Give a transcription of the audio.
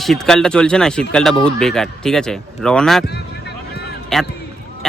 শীতকালটা চলছে না, শীতকালটা বহুত বেকার, ঠিক আছে। রওনাক।